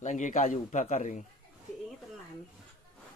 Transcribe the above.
Lagi kayu bakar ini. Diingi tenan.